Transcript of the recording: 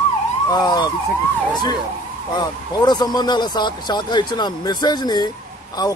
పౌర సంబంధాల శాఖ ఇచ్చిన మెసేజ్ని ఆ.